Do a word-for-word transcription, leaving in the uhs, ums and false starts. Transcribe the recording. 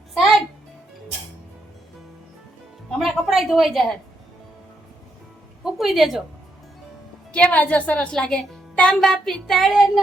સાહેબ, હમણાં કપડાં ધોવાઈ જાય, ફૂકવી દેજો. કેવા જો સરસ લાગે તાંબા પિત્તળે.